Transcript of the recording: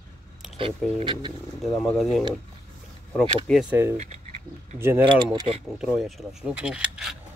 Sau de la magazinul Rocopiese, generalmotor.ro, e același lucru.